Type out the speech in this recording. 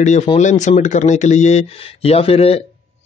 PDF online submit करने के लिए या फिर।